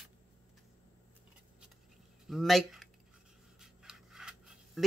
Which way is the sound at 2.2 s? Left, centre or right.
Centre.